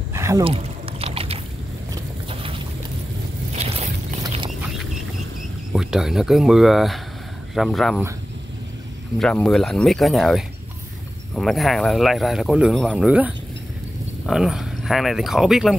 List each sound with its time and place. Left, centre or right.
0.1 s a sound: centre
3.5 s squish: right
5.7 s speech: centre
9.2 s speech: centre